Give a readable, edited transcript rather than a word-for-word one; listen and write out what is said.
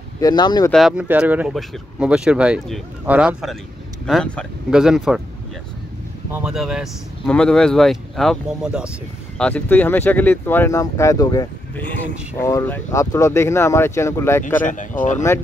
ये नाम नहीं बताया आपने प्यारे प्यारे। मुबशिर। मुबशिर भाई जी। और आप? गजनफर। गजनफर। मोहम्मद अवैस। मोहम्मद अवैस भाई। आप? मोहम्मद आसिफ। आसिफ। तो ये हमेशा के लिए तुम्हारे नाम कैद हो गए। और आप थोड़ा देखना, हमारे चैनल को लाइक करें। और मैं।